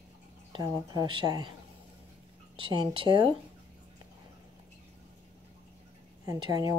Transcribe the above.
Double crochet. Chain 2 and turn your